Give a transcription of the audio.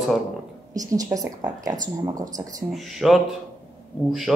Բացառում ենք։ Իսկ ինչպես եք պատկերացնում համագործակցությունը։ Շատ ու շատ։